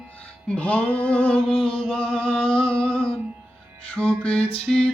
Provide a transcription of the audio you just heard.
ভগবান সঁপেছি।